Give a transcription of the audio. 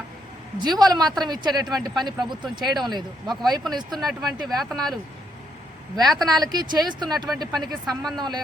జీవోలు మాత్రం ఇచ్చేటటువంటి పని ప్రభుత్వం చేయడం లేదు. ఒకవైపున ఇస్తున్నటువంటి వేతనాలకి చేయిస్తున్నటువంటి పనికి సంబంధం.